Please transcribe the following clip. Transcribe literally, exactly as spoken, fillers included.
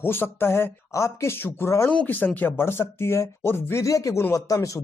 हो सकता है, आपके शुक्राणुओं की संख्या बढ़ सकती है और वीर्य की गुणवत्ता में सुधार।